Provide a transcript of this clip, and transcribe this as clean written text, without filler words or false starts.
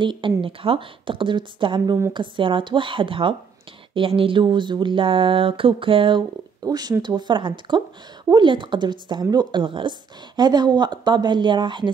النكهة. تقدروا تستعملوا مكسرات وحدها، يعني لوز ولا كوكاو وش متوفر عندكم، ولا تقدروا تستعملوا الغرس. هذا هو الطابع اللي راح.